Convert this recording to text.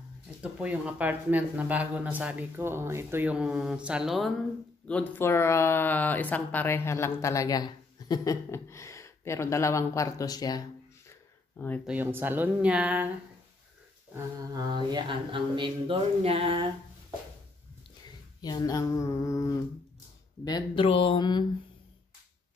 Ito po yung apartment na bago na sabi ko. Ito yung salon. Good for isang pareha lang talaga. Pero dalawang kwarto siya. Ito yung salon niya. Yan ang main door niya. Yan ang bedroom.